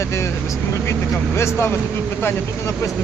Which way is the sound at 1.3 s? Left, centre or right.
Left.